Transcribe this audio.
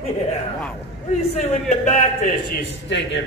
Yeah. Wow. What do you say we get back to this, you stinking